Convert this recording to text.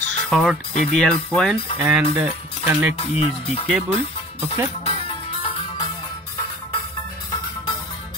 Short ADL point and connect USB cable. Okay.